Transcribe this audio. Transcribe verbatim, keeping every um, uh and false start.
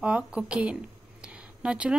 or cocaine. Now children,